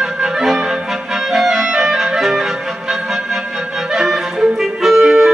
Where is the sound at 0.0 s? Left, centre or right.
Centre.